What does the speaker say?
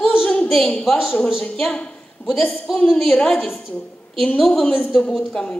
Кожен день вашого життя буде сповнений радістю і новими здобутками.